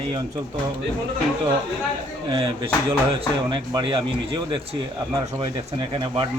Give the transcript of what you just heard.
এই অঞ্চল তো অত্যন্ত বেশি জল হয়েছে, অনেক বাড়ি আমি নিজেও দেখছি, আপনারা সবাই দেখছেন। এখানে ওয়ার্ড।